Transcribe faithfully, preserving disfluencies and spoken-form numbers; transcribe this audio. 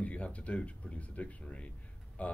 You have to do to produce a dictionary.